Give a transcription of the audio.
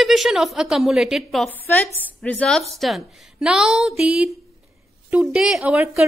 Distribution of accumulated profits reserves done. Now the today our